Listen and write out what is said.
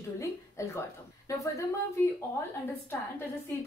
Scheduling algorithm. Now furthermore, we all understand that the